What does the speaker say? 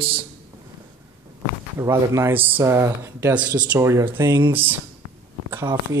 A rather nice desk to store your things, coffee.